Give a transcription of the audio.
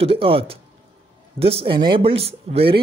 to the Earth. This enables very